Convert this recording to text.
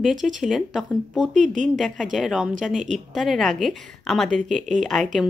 বেঁচে ছিলেন তখন প্রতিদিন দেখা যায় রমজানে ইফতারের আগে আমাদেরকে এই আইটেম।